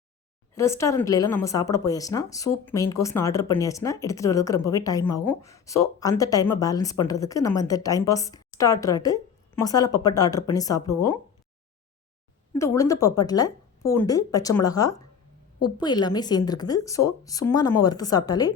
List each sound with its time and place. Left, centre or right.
0.5 s a woman's voice: centre
12.5 s a woman's voice: centre